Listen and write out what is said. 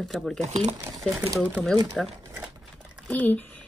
Porque así sé si el producto me gusta. Y